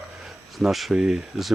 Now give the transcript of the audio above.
З нашої землі.